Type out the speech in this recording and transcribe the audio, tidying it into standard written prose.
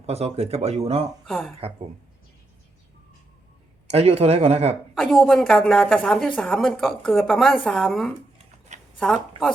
พศเกิดกับอายุเนาะ ค่ะ ครับผม อายุเท่าไหร่ก่อนนะครับ อายุเพิ่นก็น่าจะ33เพิ่นก็เกิดประมาณ3 3พ.